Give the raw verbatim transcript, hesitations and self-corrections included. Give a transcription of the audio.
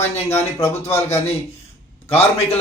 కానీ ప్రభుత్వాలు కానీ కార్మికుల.